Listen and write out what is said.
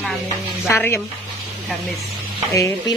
Sariem. Gamis.